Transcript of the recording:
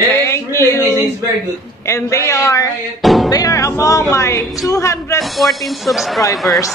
Thank It's really you. Amazing. It's very good. And they are among my 214 subscribers.